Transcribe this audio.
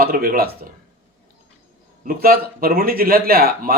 मात्र वेगळं असतं. नुकताच परभणी जिल्ह्यातल्या.